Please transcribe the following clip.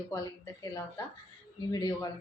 Call एकदा केला होता. मी व्हिडिओ कॉल.